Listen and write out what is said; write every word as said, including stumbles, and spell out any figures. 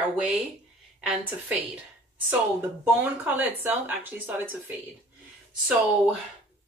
Away and to fade. So the bone color itself actually started to fade. So.